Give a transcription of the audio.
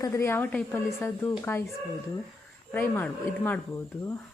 ಆದರೆ ಯಾವ ಟೈಪಲ್ಲಿ ಸಹ ಅದು ಕಾಯಿಸ್ಬೋದು, ಫ್ರೈ ಇದು ಮಾಡ್ಬೋದು.